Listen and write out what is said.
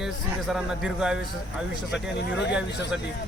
शिंदे सरांना दीर्घ आयुष्यासाठी आणि निरोगी आयुष्यासाठी.